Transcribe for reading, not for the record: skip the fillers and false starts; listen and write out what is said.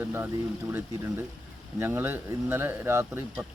ആദ്യ യൂണിറ്റ് ഇവിടെ എത്തിയിട്ടുണ്ട്. ഞങ്ങൾ ഇന്നലെ രാത്രി